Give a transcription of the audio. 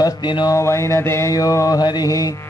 स्वस्ति नो वैनतेयो हरिः।